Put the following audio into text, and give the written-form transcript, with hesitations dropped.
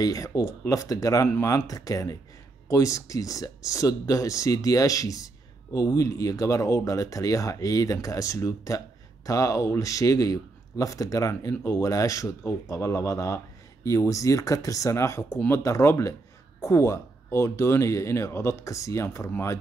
Uu Lafta Gareen maanta keenay qoyskiisa, seediyaashiis oo wiil iyo gabar ou dhalay taliyaha ciidanka asluubta, taa oo la sheegayo Lafta Gareen in uu walaashood uu qabo labadaa, iyo wasiir ka tirsanaa xukuumadda Rooble, kuwa oo doonaya inay codadka siiyaan Farmaajo.